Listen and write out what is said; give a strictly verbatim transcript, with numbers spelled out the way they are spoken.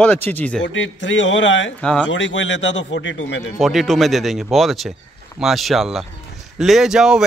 बहुत अच्छी चीज़ है। फोर्टी थ्री हो रहा है, हाँ हाँ जोड़ी कोई लेता तो फोर्टी टू में दे दूंगा। फोर्टी टू में दे देंगे, बहुत अच्छे माशाअल्लाह। ले जाओ।